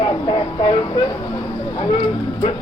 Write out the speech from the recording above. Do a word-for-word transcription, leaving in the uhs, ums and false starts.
একটা একটা হয়েছে। আমি।